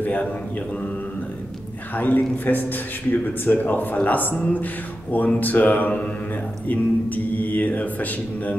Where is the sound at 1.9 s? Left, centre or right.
Left.